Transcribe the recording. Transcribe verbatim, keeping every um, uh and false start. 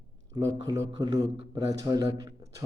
লক্ষ লক্ষ লোক, প্রায় ছয় লাখ।